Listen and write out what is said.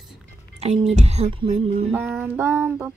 I need help my mom. Bam bam bam.